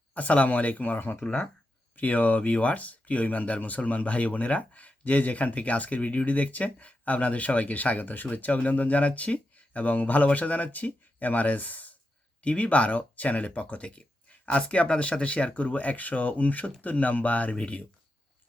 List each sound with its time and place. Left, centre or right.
0.1 s speech: left